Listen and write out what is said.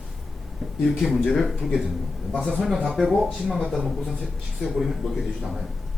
이렇게 문제를 풀게 되는 겁니다. 막상 설명 다 빼고 식만 갖다 놓고서 식 세워버리면 몇 개 되지도 않아요.